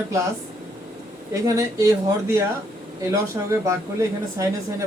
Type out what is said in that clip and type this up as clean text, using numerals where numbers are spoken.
Plus এখানে এই হর দিয়া এই লসাগুকে ভাগ করলে এখানে সাইনে সাইনে।